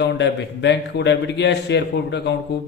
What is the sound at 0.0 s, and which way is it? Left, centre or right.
A man's voice, left.